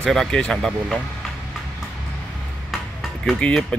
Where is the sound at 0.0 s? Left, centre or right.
Centre.